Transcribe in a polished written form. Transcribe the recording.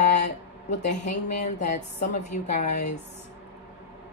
That with the Hangman, that some of you guys